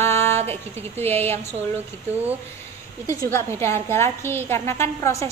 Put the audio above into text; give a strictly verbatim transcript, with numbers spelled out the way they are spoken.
Kayak gitu-gitu ya, yang Solo gitu, itu juga beda harga lagi karena kan proses.